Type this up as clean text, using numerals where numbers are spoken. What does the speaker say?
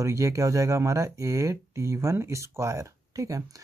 और ये क्या हो जाएगा हमारा AT1 square, ठीक है।